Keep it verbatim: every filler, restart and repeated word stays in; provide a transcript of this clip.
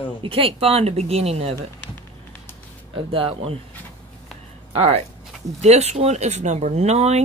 You can't find the beginning of it. Of that one. Alright. This one is number nine.